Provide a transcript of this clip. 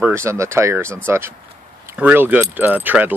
And the tires and such. Real good tread.